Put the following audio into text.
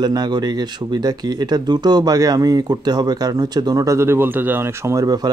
নাগরিকের সুবিধা কি, এটা দুটো ভাগে আমি করতে হবে, কারণ হচ্ছে দোনোটা যদি বলতে যাই অনেক সময়ের ব্যাপার।